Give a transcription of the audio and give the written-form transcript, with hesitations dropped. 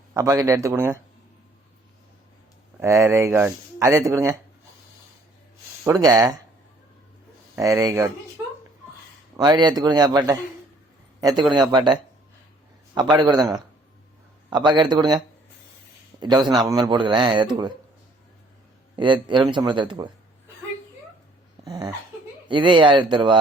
அப்பா கிட்ட எடுத்து கொடுங்க. Very good. அதை எடுத்து கொடுங்க, கொடுங்க. Very good. மறுபடியும் எடுத்து கொடுங்க அப்பாட்ட. எடுத்து கொடுங்க அப்பாட்ட. அப்பாட்ட கொடுத்தாங்க. அப்பாவுக்கு எடுத்து கொடுங்க. டவுசன் நான் அப்புறமேல் போட்டுக்கிறேன். எடுத்து கொடு. இதை எலுமிச்சம்பழத்தை எடுத்து கொடு. ஆ. இது யார் எடுத்து தருவா?